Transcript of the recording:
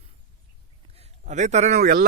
ಅದೇ ಥರ ನಾವು ಎಲ್ಲ.